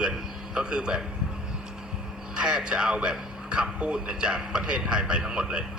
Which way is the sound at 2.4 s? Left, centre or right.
Right.